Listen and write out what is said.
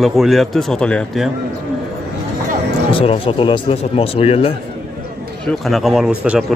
Qo'yilyapti, sotilyapti ham. Osonroq sotib olasizlar, sotmoqchi bo'lganlar. Shu qanaqa mol bo'lsa tashlab.